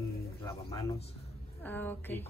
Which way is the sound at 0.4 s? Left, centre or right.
Centre.